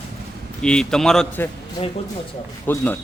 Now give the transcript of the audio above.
એ તમારો જ છે? નહીં, ખુદનો છે. ખુદનો જ.